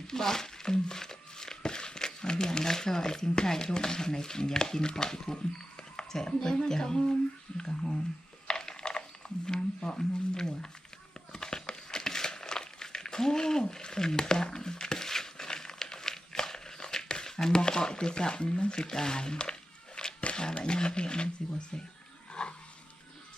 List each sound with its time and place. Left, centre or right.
0.1 s crumpling: centre
3.3 s speech: centre
8.4 s a sound: left
9.5 s speech: left
11.3 s crumpling: left
18.8 s speech: left
20.0 s cat: left
20.3 s a sound: left
20.7 s speech: left
22.3 s dog: left